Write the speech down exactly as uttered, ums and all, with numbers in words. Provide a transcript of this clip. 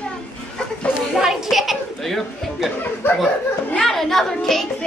Not again. There you go. Okay. Come on. Not another cake.